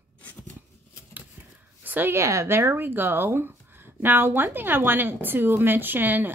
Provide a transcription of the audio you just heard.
So yeah, there we go. Now, one thing I wanted to mention